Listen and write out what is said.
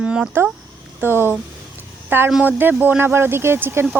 মতো। তো তার মধ্যে বোন আবার ওদিকে চিকেন।